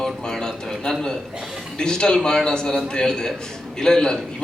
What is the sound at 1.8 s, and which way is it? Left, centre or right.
A man's voice, left.